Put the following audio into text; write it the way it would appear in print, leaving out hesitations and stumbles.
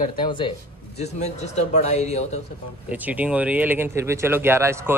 करते हैं उसे, जिसमें जिस तरफ बड़ा एरिया होता है उसे काउंट। ये चीटिंग हो रही है, लेकिन फिर भी चलो 11 स्कोर।